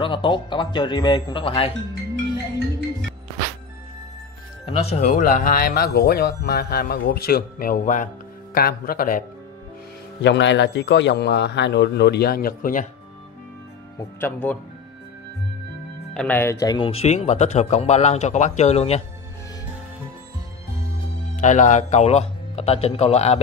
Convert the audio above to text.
Rất là tốt, các bác chơi ribe cũng rất là hay. Em nó sở hữu là hai má gỗ nha bác, hai má gỗ xương mèo vàng cam rất là đẹp. Dòng này là chỉ có dòng hai nội địa Nhật thôi nha. 100V. Em này chạy nguồn xuyến và tích hợp cổng ba lăng cho các bác chơi luôn nha. Đây là cầu loa, ta chỉnh cầu loa AB.